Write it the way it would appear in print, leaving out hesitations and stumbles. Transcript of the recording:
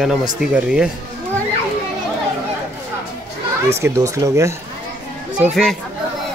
ना मस्ती कर रही है, इसके दोस्त लोग हैं। सोफी।